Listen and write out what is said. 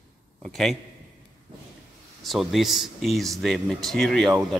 Okay, so this is the material that